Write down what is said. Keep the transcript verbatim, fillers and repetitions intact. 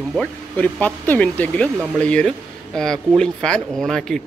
ഒരു പത്ത് മിനിറ്റെങ്കിലും നമ്മൾ ഈ ഒരു കൂളിംഗ് ഫാൻ ഓണാക്കി.